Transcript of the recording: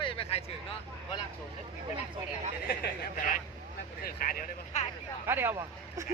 ย ไปขายถึงเนาะ ว่าลักส่ง ซื้อขาเดียวได้ปะ ขาเดียวบ่